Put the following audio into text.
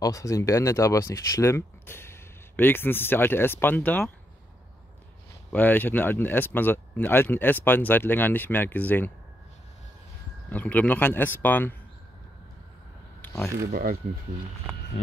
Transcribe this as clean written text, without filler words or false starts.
Aus Versehen beendet, aber ist nicht schlimm. Wenigstens ist der alte S-Bahn da. Weil ich habe den alten S-Bahn seit länger nicht mehr gesehen. Dann kommt drüben noch ein S-Bahn. Das sind aber alten Filme.